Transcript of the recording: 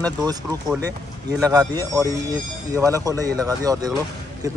हमने दो स्क्रू खोले, ये लगा दिए, और ये वाला खोला, ये लगा दिया, और देख लो कितना।